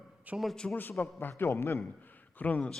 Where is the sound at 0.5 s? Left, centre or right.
Centre.